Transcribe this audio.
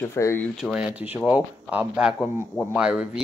Your favorite YouTuber, Anthony Schiavo. I'm back with my review.